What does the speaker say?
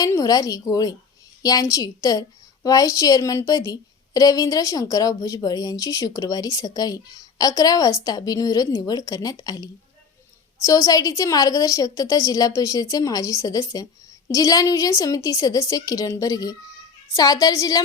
मुरारी गोळे यांची तर व्हाईस चेअरमनपदी रवींद्र शंकरराव भुजबळ यांची शुक्रवारी सकाळी 11 वाजता बिनविरोध निवड करण्यात आली. सोसायटीचे मार्गदर्शक तथा जिल्हा परिषदेचे माजी सदस्य, जिल्हा नियोजन समिती सदस्य किरण बर्गे, सातारा जिल्हा.